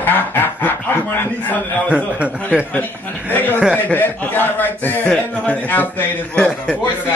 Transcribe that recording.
I'm running these $100 up. 100, 100, 100. They gonna say that guy right there 700 outstayed his welcome.